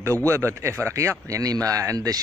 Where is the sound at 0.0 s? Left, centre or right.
Right.